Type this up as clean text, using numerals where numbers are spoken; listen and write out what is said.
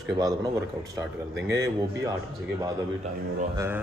उसके बाद अपना वर्कआउट स्टार्ट कर देंगे, वो भी 8 बजे के बाद। अभी टाइम हो रहा है।